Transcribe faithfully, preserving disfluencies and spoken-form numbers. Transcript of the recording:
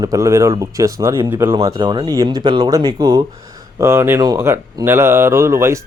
పిల్లలు వేరే వాళ్ళు బుక్ చేస్తున్నారు. ఎనిమిది పిల్లలు మాత్రమే ఉన్నాయండి. ఈ ఎనిమిది పిల్లలు కూడా మీకు నేను ఒక నెల రోజులు వయసు.